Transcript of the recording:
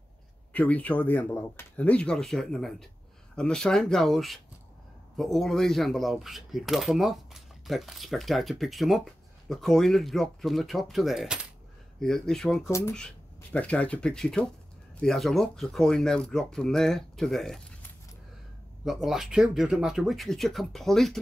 Two inside the envelope, and he's got a certain amount. And the same goes for all of these envelopes. You drop them off, spectator picks them up, the coin has dropped from the top to there. This one comes, spectator picks it up, he has a look, the coin now dropped from there to there. Got the last two, doesn't matter which, it's a completely